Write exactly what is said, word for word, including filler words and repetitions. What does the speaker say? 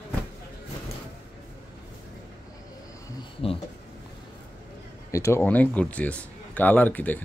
হুম, এটা অনেক gorgeous colour কি দেখেন।